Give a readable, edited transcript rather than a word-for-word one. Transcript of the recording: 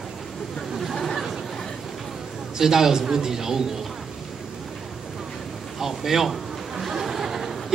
所以大家有什么问题想问我？好，没有。